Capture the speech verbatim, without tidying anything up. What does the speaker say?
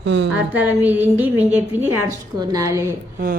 అత్తల మీద ఉండి మేము చెప్పింది నడుచుకోనాలి.